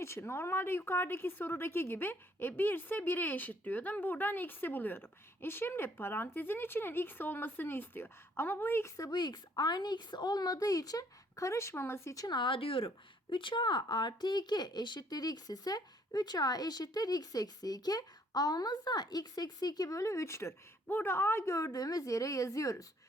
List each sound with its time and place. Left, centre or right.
0.0 s speech: left
9.1 s a woman's voice: left
12.1 s a woman's voice: left
13.3 s speech: left
20.8 s a woman's voice: left